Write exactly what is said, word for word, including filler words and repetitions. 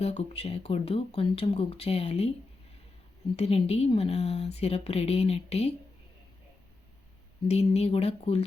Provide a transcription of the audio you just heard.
Cook చేయకూడదు, కొంచెం cook చేయాలి. అంతేనండి, మన సిరప్ రెడీ అయినట్టే. దీన్ని కూడా కూల్.